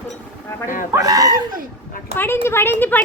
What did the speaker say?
పడింది పడింది పడింది.